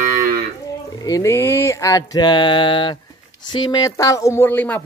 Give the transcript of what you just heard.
Ini ada simetal umur 5